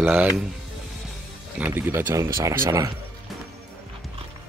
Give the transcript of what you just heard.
Jalan, nanti kita jalan ke arah sana.